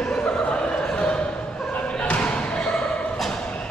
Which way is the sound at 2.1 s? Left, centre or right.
Left.